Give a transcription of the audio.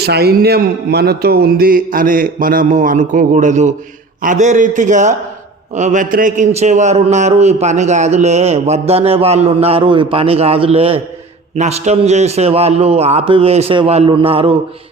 సైన్యం మనతో ఉంది అని మనము అనుకోకూడదు. అదే రీతిగా వ్యతిరేకించేవారు ఉన్నారు, ఈ పని కాదులే, వద్దనే వాళ్ళు ఉన్నారు, ఈ పని కాదులే, నష్టం చేసే వాళ్ళు, ఆపివేసే వాళ్ళు ఉన్నారు.